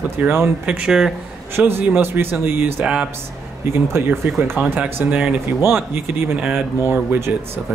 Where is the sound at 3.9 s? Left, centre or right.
Right.